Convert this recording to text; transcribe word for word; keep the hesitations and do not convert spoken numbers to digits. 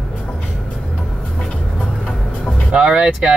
All right, guys.